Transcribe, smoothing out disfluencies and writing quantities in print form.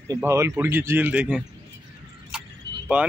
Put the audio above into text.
ये बहावलपुर की झील देखें, पानी।